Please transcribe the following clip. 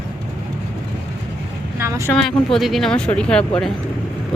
নামার সময় এখন প্রতিদিন আমার শরীর খারাপ করে।